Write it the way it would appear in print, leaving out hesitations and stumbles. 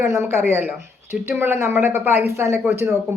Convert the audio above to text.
നമുക്കറിയാമല്ലോ. ചുറ്റുമുള്ള നമ്മുടെ ഇപ്പോൾ പാകിസ്ഥാനിലൊക്കെ വെച്ച് നോക്കുമ്പോൾ.